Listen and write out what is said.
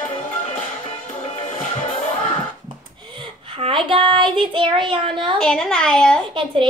Hi guys, it's Ariana and Anaya, and today